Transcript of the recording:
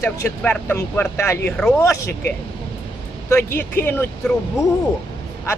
В четвертому кварталі грошики, тоді кинуть трубу, а